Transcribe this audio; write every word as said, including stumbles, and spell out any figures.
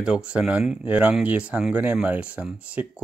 독서는 열왕기 상근의 말씀 십구.